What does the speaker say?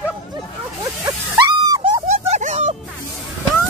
What the hell?